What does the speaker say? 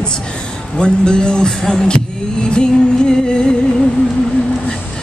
One blow from caving in.